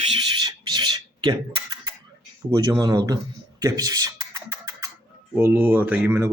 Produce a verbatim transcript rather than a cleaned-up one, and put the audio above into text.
Piş, piş, piş, piş, piş. Gel. Bu kocaman oldu. Gel piş piş. Oğlu orada yemini.